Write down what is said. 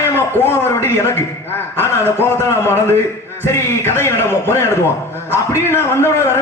கோவம் வர வேண்டியது எனக்கு. ஆனா அந்த கோவத்தை நான் மறந்து சரி கதையை முறை நடத்துவோம் அப்படின்னு நான் வந்தவன.